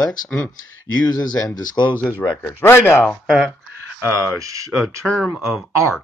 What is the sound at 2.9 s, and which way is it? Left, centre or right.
Speech, left.